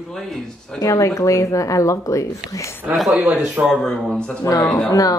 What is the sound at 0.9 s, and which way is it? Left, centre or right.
Speech, left.